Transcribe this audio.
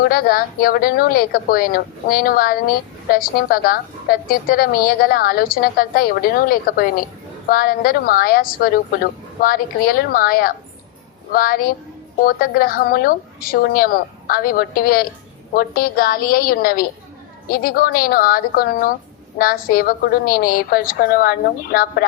చూడగా ఎవడునూ లేకపోయెను. నేను వారిని ప్రశ్నింపగా ప్రత్యుత్తరమీయగల ఆలోచనకర్త ఎవడునూ లేకపోయెను. వారందరు మాయాస్వరూపులు, వారి క్రియలు మాయ, వారి పోతగృహములు శూన్యము, అవి వట్టి గాలియై యున్నవి. ఇదిగో, నేను ఆదుకొనును నా సేవకుడు, నేను ఏర్పరచుకొనినవాడును, నా.